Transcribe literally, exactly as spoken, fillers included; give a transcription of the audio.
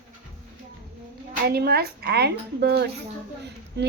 Animals and birds.